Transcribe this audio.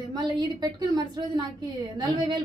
మళ్ళీ ఇది పెట్టుకుని మరుసటి రోజు నాకు 40,000.